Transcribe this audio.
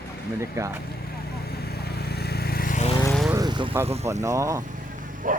บรรยากาศ โอ้ย ครึ้มฟ้าครึ้มฝนเนาะ.